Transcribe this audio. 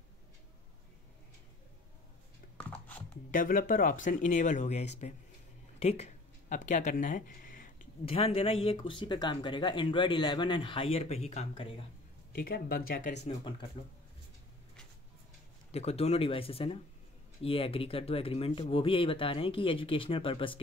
Developer option enable हो गया इस पर, ठीक। अब क्या करना है, ध्यान देना, ये एक उसी पे काम करेगा, Android 11 and higher पे ही काम करेगा, ठीक है। बग जाकर इसमें ओपन कर लो, देखो दोनों डिवाइसेस है ना, ये एग्री कर दो एग्रीमेंट, वो भी यही बता रहे हैं कि एजुकेशनल पर्पज़ के।